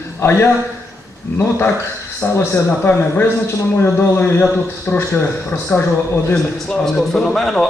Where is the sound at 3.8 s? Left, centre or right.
Left.